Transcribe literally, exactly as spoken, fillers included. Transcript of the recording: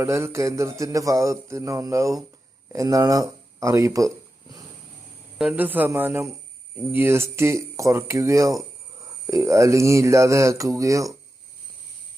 ഇടപെടൽ കേന്ദ്രത്തിന്റെ ഭാഗത്തുനിന്നുണ്ടാവും എന്നാണ് അറിയിപ്പ്. രണ്ട് ശതമാനം G S T കുറയ്ക്കുകയോ അല്ലെങ്കിൽ ഇല്ലാതെയാക്കുകയോ.